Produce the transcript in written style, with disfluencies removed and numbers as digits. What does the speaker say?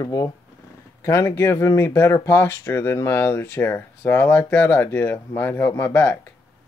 Kind of giving me better posture than my other chair. So I like that idea. Might help my back.